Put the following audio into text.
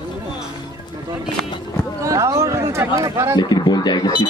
लेकिन बॉल जाएगी।